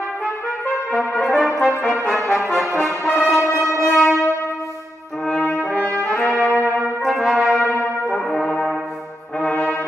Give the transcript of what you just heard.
(no speech)